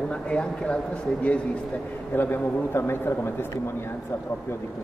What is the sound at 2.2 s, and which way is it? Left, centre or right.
A man's voice, left.